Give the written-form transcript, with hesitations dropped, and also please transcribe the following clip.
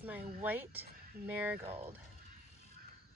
My white marigold.